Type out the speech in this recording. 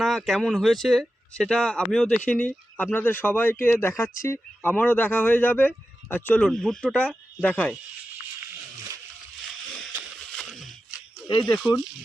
কেমন হয়েছে সেটা আমিও দেখিনি, আপনাদের সবাইকে দেখাচ্ছি, আমারও দেখা হয়ে যাবে। আর চলুন ভুট্টোটা দেখাই। এই দেখুন।